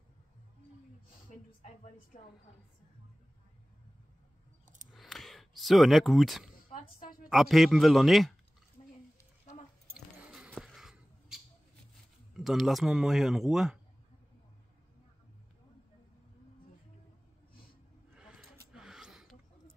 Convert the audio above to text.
Wenn du es einfach nicht glauben kannst. So, na gut. Abheben will er nicht. Dann lassen wir mal hier in Ruhe.